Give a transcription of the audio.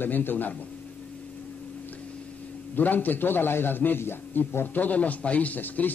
Un árbol. Durante toda la Edad Media y por todos los países cristianos.